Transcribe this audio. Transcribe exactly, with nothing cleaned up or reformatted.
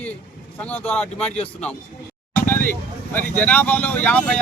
సంఘం ద్వారా డిమాండ్ చేస్తున్నాము. ఉన్నది. మరి జనాభాలో యాభై.